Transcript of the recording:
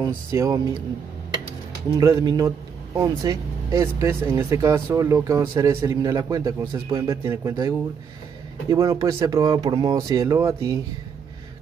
Un Xiaomi, un Redmi Note 11 Espes. En este caso lo que vamos a hacer es eliminar la cuenta. Como ustedes pueden ver, tiene cuenta de Google. Y bueno, pues he probado por modo sideload y